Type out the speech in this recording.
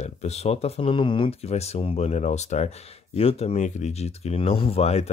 O pessoal tá falando muito que vai ser um banner All-Star. Eu também acredito que ele não vai, tá?